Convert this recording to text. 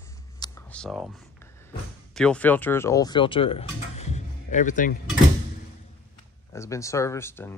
So fuel filters, oil filter, everything has been serviced and